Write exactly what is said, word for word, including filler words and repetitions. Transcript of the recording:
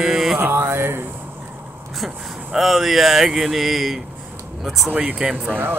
Why? Oh, the agony. That's the way you came from.